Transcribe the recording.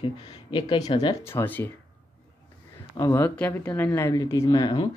21,600। अब capital end लाइबिलिटिजमा आउँ।